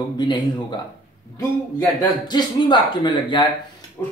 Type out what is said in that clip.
भी नहीं होगा। डू या डज जिस भी वाक्य में लग जाए।